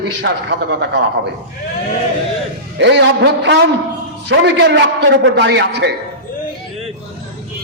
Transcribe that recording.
বিশ্বাসঘাতকতা করা হবে। এই অভ্যুত্থান শ্রমিকের রক্তের উপর দাঁড়িয়ে আছে।